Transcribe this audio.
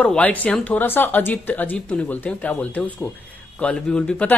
White से हम थोड़ा सा अजीब अजीब तो नहीं बोलते हैं, क्या बोलते हैं उसको, कल भी उल भी पता।